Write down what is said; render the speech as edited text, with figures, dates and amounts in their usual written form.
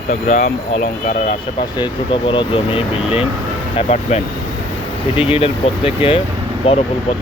চট্টগ্রাম অলংকারের আশেপাশে ছোট বড় জমি, building, apartment, city গেটের প্রত্যেকে বড়।